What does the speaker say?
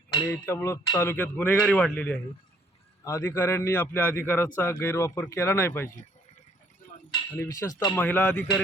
आणि त्यामुळं तालुक्यात गुन्हेगारी वाढलेली आहे. अधिकाऱ्यांनी आपल्या अधिकाराचा गैरवापर केला नाही पाहिजे आणि विशेषतः महिला अधिकारी.